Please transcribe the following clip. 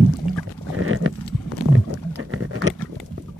(no speech)